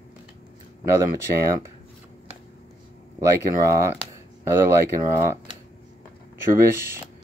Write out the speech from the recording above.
Another Machamp. Lycanroc. Another Lycanroc. Trubbish.